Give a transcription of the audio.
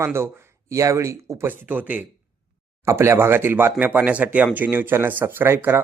बांधव यावेळी उपस्थित होते. आपल्या भागातील बातम्या पाहण्यासाठी आमचे news channel subscribe करा.